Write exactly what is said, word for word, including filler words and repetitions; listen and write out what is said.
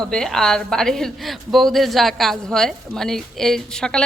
হবে। আর বাড়ির বউদের যা কাজ হয়, মানে এই সকালে।